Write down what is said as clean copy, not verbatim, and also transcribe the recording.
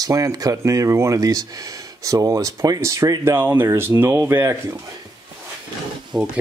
Slant cut in every one of these. So while it's pointing straight down, there is no vacuum. Okay.